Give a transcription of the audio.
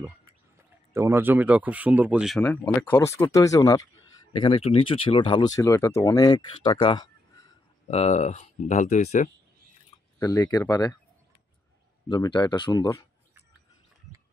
তো ওনার জমিটাও খুব সুন্দর পজিশনে, অনেক খরচ করতে হয়েছে ওনার। এখানে একটু নিচু ছিল, ঢালু ছিল, এটাতে অনেক টাকা ঢালতে হয়েছে। একটা লেকের পারে জমিটা, এটা সুন্দর।